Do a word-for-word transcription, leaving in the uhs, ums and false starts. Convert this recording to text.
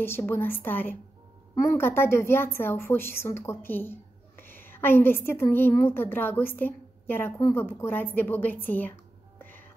Și bunăstare. Munca ta de o viață au fost și sunt copiii. Ai investit în ei multă dragoste, iar acum vă bucurați de bogăție.